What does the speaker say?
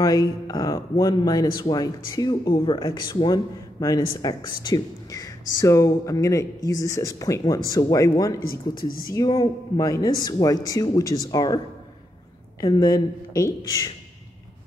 Y1 minus y2 over x1 minus x2. So I'm going to use this as 0.1. So y1 is equal to 0 minus y2, which is r, and then h.